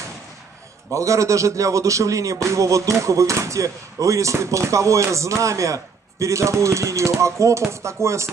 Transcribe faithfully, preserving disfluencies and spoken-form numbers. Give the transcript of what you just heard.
Болгары даже для воодушевления боевого духа, вы видите, вынесли полковое знамя в передовую линию окопов. Такое.